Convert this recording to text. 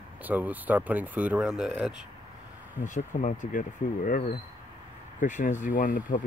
So we'll start putting food around the edge. And she'll come out to get the food wherever. Question is, do you want the puppy?